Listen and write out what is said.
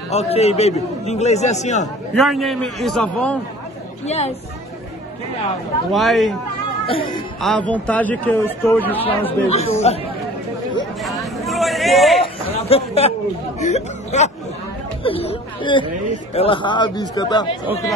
Ok, baby. Em inglês é assim, ó. Your name is Avon? Yes. Why? A vontade que eu estou de tirar os beijos. Ela rabisca, tá?